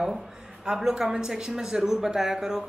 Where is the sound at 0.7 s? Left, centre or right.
Centre.